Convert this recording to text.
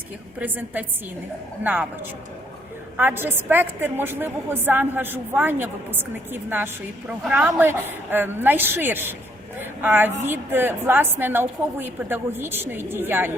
Презентаційних навичок. Адже спектр можливого заангажування випускників нашої програми найширший. А від власне наукової педагогічної діяльності.